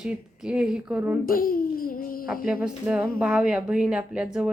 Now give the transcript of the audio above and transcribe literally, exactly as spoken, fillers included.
इतके ही करून पण आपल्यापासलं भाव या बहीण आपल्या जवळ.